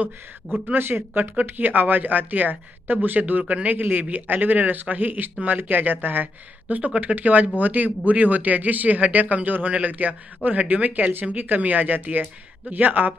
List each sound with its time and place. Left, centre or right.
0.7 s a man's voice: right